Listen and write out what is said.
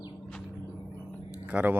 কারো।